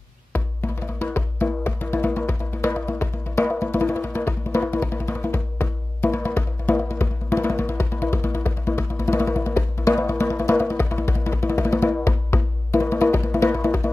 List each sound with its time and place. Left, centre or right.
0.3 s music: left